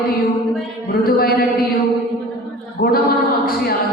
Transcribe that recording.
మృదువైనట్టియు గుణమును అక్షి.